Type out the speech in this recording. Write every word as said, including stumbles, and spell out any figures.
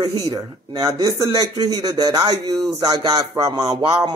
Heater. Now this electric heater that I use, I got from uh, Walmart.